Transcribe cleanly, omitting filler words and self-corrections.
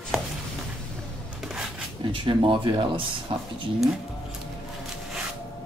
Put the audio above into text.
A gente remove elas rapidinho.